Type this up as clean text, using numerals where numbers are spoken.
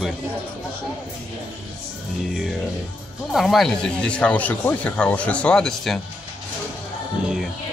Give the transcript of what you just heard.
И ну, нормально здесь. Здесь хороший кофе, хорошие сладости. И